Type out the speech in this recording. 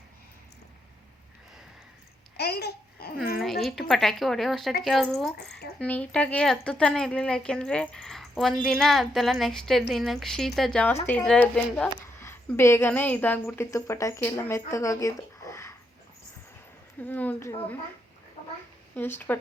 Night ಪಟಾಕಿ ಹೊಡೆಯೋ ಅಷ್ಟೊತ್ತಿಗೆ ಅದು ನೀಟಾಗಿ ಹತ್ತುತ್ತಾನೆ ಇರಲಿಲ್ಲ. ಯಾಕೆಂದರೆ ಒಂದಿನ ಅದೆಲ್ಲ ನೆಕ್ಸ್ಟ್ ದಿನಕ್ಕೆ ಶೀತ ಜಾಸ್ತಿ ಇರೋದ್ರಿಂದ ಬೇಗನೆ ಇದಾಗ್ಬಿಟ್ಟಿತ್ತು, ಪಟಾಕಿ ಎಲ್ಲ ಮೆತ್ತಗಾಗಿದ್ದು. ನೋಡ್ರಿ ಎಷ್ಟು.